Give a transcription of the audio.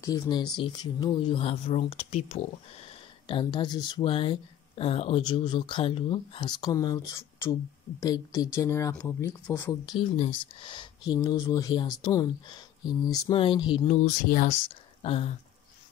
Forgiveness if you know you have wronged people. And that is why Orji Uzor Kalu has come out to beg the general public for forgiveness. He knows what he has done. In his mind, he knows he has.